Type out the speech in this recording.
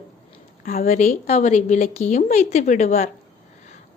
அவரே அவரை விலக்கியும் வைத்து விடுவார்.